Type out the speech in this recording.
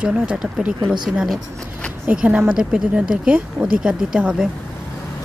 জন্য এটা একটা পেরিকোলো সিনালে। এখানে আমাদের পেদিনোদেরকে অধিকার দিতে হবে।